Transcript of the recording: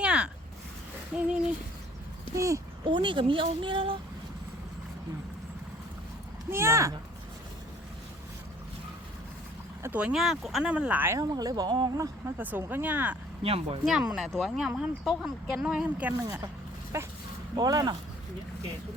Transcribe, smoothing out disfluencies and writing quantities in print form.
เนี่ย นี่ นี่ นี่ นี่ โอ้ นี่ก็มีออกนี่แล้วเหรอ เนี่ย ได้ครับ ไอ้ตั๋วหญ้าก็ อันนั้นมันหลายเนาะ มันก็เลยบ่ออกเนาะ มันผสมกับหญ้า ย่ำบ่อย ย่ำน่ะ ตั๋วย่ำหั้นตกหั้นแก่นน้อยหั้นแก่นนึ่งอะ ไป พอแล้วเนาะ เนี่ย แก่สุด